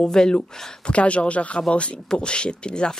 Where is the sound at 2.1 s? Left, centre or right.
Left.